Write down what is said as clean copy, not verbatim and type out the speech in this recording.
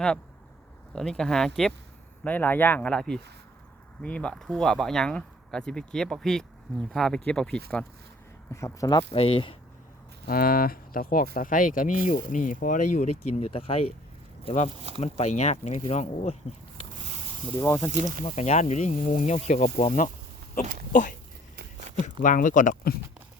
ครับ ตอนนี้ก็หาเก็บได้หลายอย่างกันละพี่ มีบะทั่วบะหยังก็สิไปเก็บบักพริกนี่พาไปเก็บบักพริกก่อนนะครับสำหรับไอ้ตะคอกตะไคร้ก็มีอยู่นี่พอได้อยู่ได้กินอยู่ตะไคร้แต่ว่ามันไปยากนี่ไหมพี่น้องโอ้ย บ่ได้เว่าทันทีนะมันก็ยานอยู่ดิงูเงี้ยวเขียวกับปวมเนาะ อุ๊บโอ้ย วางไว้ก่อนดอก